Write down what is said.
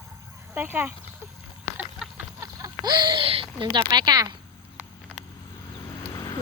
ไปค่ะ เดี๋ยวจะไปค่ะ